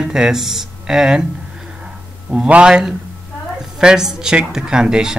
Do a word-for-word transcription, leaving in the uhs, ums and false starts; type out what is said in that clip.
S n while first check the condition.